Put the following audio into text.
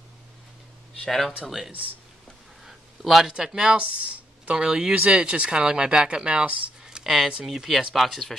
Shout out to Liz. Logitech mouse. Don't really use it. It's just kind of like my backup mouse. And some UPS boxes for